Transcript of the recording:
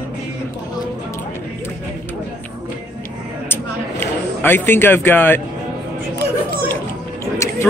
I think I've got